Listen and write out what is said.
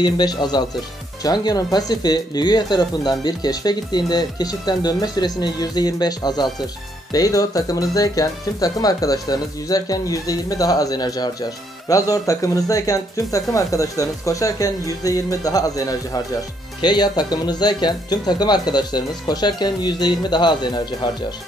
%25 azaltır. Changyun'un pasifi Liyue tarafından bir keşfe gittiğinde keşiften dönme süresini %25 azaltır. Beidou takımınızdayken tüm takım arkadaşlarınız yüzerken %20 daha az enerji harcar. Razor takımınızdayken tüm takım arkadaşlarınız koşarken %20 daha az enerji harcar. Kaeya takımınızdayken tüm takım arkadaşlarınız koşarken %20 daha az enerji harcar.